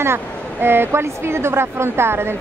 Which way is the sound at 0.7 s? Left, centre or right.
Right.